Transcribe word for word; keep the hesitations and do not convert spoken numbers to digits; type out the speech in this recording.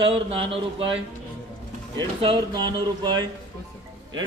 ಸಾವಿರದ ನಾನ್ನೂರು ರೂಪಾಯಿ, ಎರಡು ಸಾವಿರದ ನಾನ್ನೂರು ರೂಪಾಯಿ.